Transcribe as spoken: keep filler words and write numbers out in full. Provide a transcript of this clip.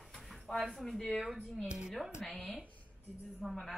O Alisson me deu dinheiro, né? De Dia dos Namorados.